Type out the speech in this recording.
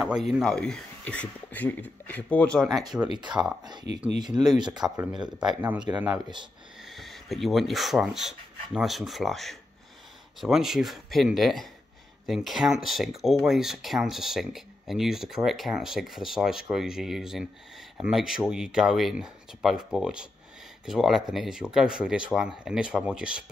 That way you know if your boards aren't accurately cut, you can lose a couple of mil at the back, no one's going to notice. But you want your fronts nice and flush. So once you've pinned it, then countersink, always countersink, and use the correct countersink for the size screws you're using, and make sure you go in to both boards, because what will happen is you'll go through this one and this one will just